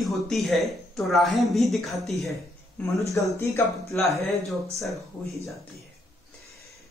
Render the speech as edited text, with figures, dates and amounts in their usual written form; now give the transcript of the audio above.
होती है तो राहें भी दिखाती है, मनुज गलती का पुतला है जो अक्सर हो ही जाती है।